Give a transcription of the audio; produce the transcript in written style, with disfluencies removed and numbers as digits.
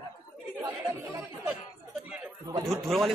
ধুরোবালি।